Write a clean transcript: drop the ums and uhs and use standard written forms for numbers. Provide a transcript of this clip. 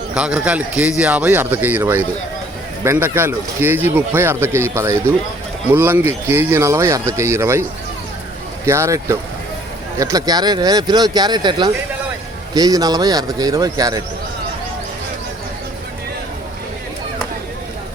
కాకరకాయలు కేజీ 50, అర్ధ కేజీ 25. బెండకాయలు కేజీ 30, అర్ధ కేజీ 15. ముల్లంగి కేజీ 40, అర్ధ కేజీ 20. క్యారెట్ ఎట్లా? క్యారెట్ ఫిరోజ్, క్యారెట్ ఎట్లా? కేజీ 40, అర్ధ కేజీ 20 క్యారెట్.